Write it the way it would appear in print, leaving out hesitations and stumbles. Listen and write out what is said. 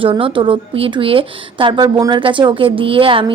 জন্য। তো রোদ পুইয়ে টুইয়ে তারপর বোনের কাছে ওকে দিয়ে আমি।